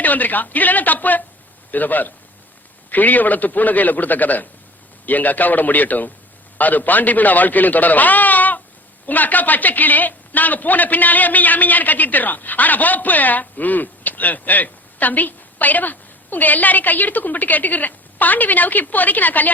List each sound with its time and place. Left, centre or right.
0.0 s a man's voice: left